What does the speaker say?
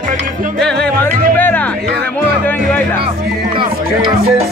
Desde Madrid Timbera y desde Muévete Ven y Baila.